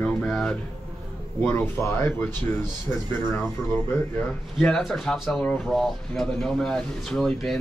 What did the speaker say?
Nomad 105, which has been around for a little bit, yeah? Yeah, that's our top seller overall. You know, the Nomad, it's really been